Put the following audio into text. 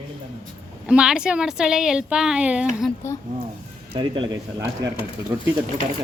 ಮಾಡ್ಸೇ ಮಾಡಿಸ್ತಾಳೆ ಎಲ್ಪ ಅಂತ. ಹ್ಞೂ, ಕರಿತಾಳೆ ಗೈಸ, ಲಾಸ್ಟ್ಗೆ ಕರಿತಾಳೆ ರೊಟ್ಟಿ ತಟ್ಬೇಕಾದ್ರೆ.